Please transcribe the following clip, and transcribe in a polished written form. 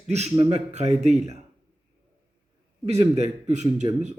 Düşmemek kaydıyla. Bizim de düşüncemiz.